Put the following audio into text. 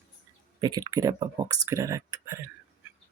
Packet করে বা box করে রাখতে পারেন।